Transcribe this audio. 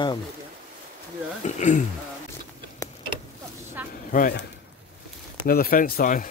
Right, another fence line.